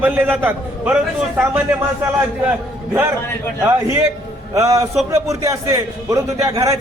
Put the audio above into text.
बनले जातात, परंतु सामान्य माणसाला घर ही एक स्वप्नपूर्ती असते, परंतु त्या घराची.